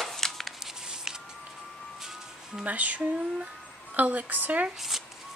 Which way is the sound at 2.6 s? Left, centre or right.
Right.